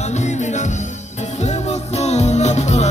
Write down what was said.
Adivinar, nos vemos.